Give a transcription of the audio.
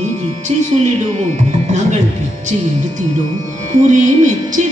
இச்சை சொல்லிடுவோம். நாங்கள் பிச்சை எடுத்திடோம், ஒரே மெச்சை.